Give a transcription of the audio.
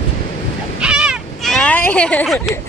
Ay.